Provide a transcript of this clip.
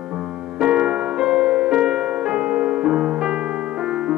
(no speech)